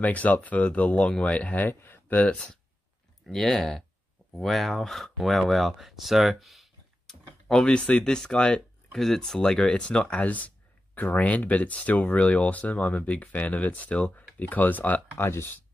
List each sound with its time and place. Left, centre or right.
0.0 s speech: left
1.8 s a sound: left
2.1 s speech: left
3.3 s speech: centre
7.6 s speech: left
8.9 s speech: centre; by 15.0 s left
15.1 s speech: left